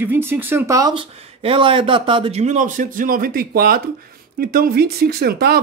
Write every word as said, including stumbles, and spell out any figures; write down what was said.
De vinte e cinco centavos, ela é datada de mil novecentos e noventa e quatro, então vinte e cinco centavos.